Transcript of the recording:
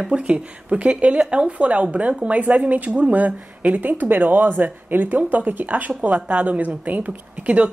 Por quê? Porque ele é um floral branco, mas levemente gourmand. Ele tem tuberosa, ele tem um toque aqui achocolatado ao mesmo tempo, que deu